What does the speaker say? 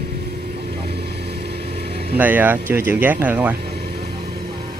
Đây chưa chịu giác nữa các bạn.